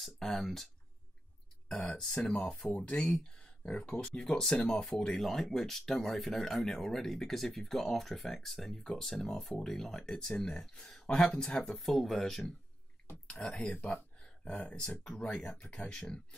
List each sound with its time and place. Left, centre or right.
0.0 s speech: centre
1.7 s speech: centre
13.3 s speech: centre
14.9 s speech: centre